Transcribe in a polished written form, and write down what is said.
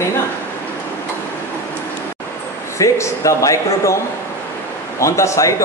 Fix the microtome on the side.